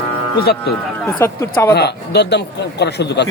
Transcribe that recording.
75। 75 চাওয়া দাম। হ্যাঁ, দরদাম করার সুযোগ আছে।